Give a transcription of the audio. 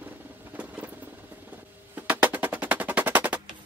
(no speech)